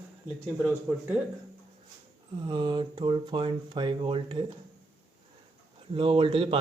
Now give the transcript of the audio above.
Lithium ferrous போட்டு 12.5 volt, low voltage.